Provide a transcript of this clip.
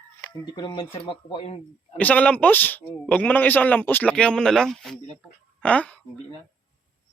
Hindi ko naman sir makuha yung ano. Isang lampos? Oo. Wag mo nang isang lampos, lakihan mo na lang. Hindi na po. Ha? Hindi na.